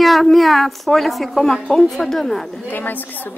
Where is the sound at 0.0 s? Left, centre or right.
Centre.